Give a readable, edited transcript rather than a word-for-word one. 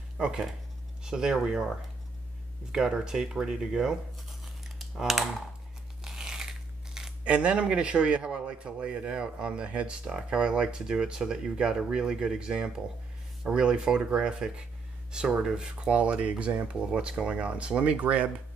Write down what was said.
Okay, so there we are. We've got our tape ready to go. And then I'm going to show you how I like to lay it out on the headstock, how I like to do it so that you've got a really good example, a really photographic sort of quality example of what's going on. So let me grab